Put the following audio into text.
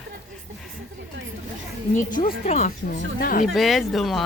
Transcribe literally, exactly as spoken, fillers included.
Нічого страшного. Так. Хлібець дома.